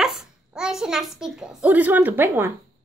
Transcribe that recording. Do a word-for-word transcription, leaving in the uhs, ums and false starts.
Where's my speakers? Oh, this one's the big one.